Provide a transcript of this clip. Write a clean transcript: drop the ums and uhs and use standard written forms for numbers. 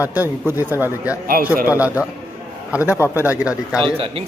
ಮತ್ತು ಇಬ್ಬರು ದಿವಸಗಳಿಗೆ ಹೌದು ಸರ್, ಶಿಫ್ಟ್ ಅದು ಅದನ್ನೇ ಪಾಪ್ಯುಲರ್ ಆಗಿರೋದು ಈ ಗಾಡಿ. ಹೌದು ಸರ್, ನಿಮ್ಮ.